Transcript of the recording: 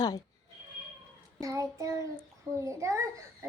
ধাইটা খুলে দাও।